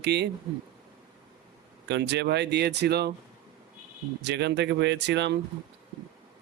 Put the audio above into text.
কি, কারণ যে ভাই দিয়েছিল, যেখান থেকে পেয়েছিলাম।